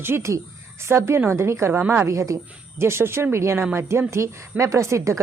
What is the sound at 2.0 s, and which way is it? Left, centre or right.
Speech, right.